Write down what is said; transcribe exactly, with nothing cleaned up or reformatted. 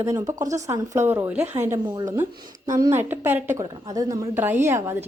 അതിന് മുമ്പ് കുറച്ച് സൺഫ്ലവർ ഓയിൽ അതിന്റെ മുകളിലൊന്ന് നന്നായിട്ട് പുരട്ടി കൊടുക്കണം. അത് നമ്മൾ ഡ്രൈ ആവാതിരിക്കും.